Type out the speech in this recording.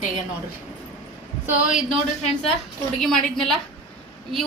ಈಗ ನೋಡ್ರಿ. ಸೊ ಇದು ನೋಡ್ರಿ ಫ್ರೆಂಡ್ಸ, ಹುಡುಗಿ ಮಾಡಿದ್ನೆಲ್ಲ. ಈ.